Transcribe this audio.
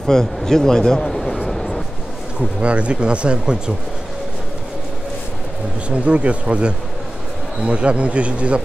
Gdzie znajdę? Kurwa, jak zwykle na samym końcu. No to są drugie schody. No może ja bym gdzieś idzie.